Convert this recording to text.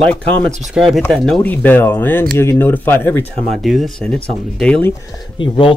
Like, comment, subscribe, hit that noti bell, man. You'll get notified every time I do this, and it's on the daily. You roll